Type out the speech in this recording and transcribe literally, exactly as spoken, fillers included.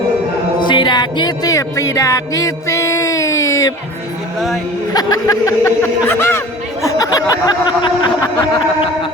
สี่ดากยี่สิบสี่ดากยี่สิบ สี่สิบเลย